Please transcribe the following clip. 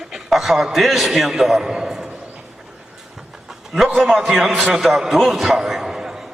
આખા દેશની અંદર લોકોમાંથી અંધશ્રદ્ધા દૂર થાય.